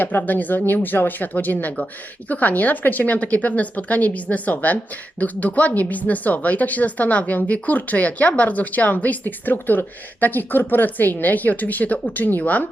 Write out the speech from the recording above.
Prawda nie ujrzała światła dziennego. I kochani, ja na przykład dzisiaj miałam takie pewne spotkanie biznesowe, dokładnie biznesowe i tak się zastanawiam, mówię, kurczę, jak ja bardzo chciałam wyjść z tych struktur takich korporacyjnych i oczywiście to uczyniłam.